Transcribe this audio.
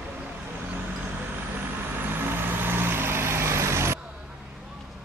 (no speech)